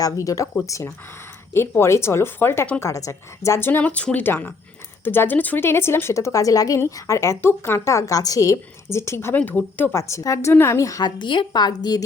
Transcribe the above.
ভিডিওটা করছি না। এরপরে চলো ফলটা এখন কাটা যাক, যার জন্য আমার ছুরিটা আনা। তো যার জন্য ছুরিটা এনেছিলাম সেটা তো কাজে লাগেনি, আর এত কাঁটা গাছে যে ঠিকভাবে আমি ধরতেও পারছি না, তার জন্য আমি হাত দিয়ে পাক দিয়ে।